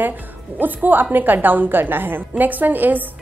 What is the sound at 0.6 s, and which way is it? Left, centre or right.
A woman's voice, right.